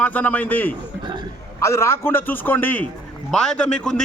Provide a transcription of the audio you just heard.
ఆసన్నమైంది. అది రాకుండా చూసుకోండి, బాధ్యత మీకుంది.